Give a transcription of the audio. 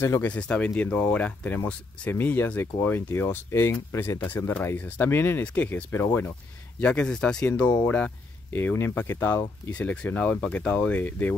Es lo que se está vendiendo ahora. Tenemos semillas de Cuba 22 en presentación de raíces, también en esquejes, pero bueno, ya que se está haciendo ahora un empaquetado y seleccionado empaquetado de